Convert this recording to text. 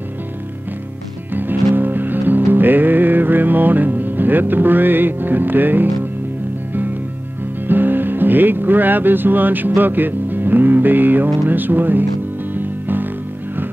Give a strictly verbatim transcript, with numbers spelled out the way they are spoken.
Every morning at the break of day, he'd grab his lunch bucket and be on his way.